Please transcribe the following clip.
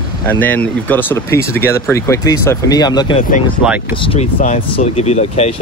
And then you've got to sort of piece it together pretty quickly. So for me, I'm looking at things like the street signs to sort of give you location.